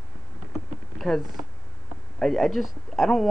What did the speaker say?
Because I don't